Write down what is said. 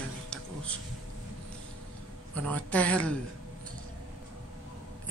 Esta cosa. Bueno, este es el.